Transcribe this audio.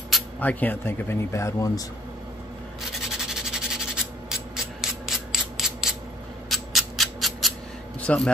I can't think of any bad ones. If something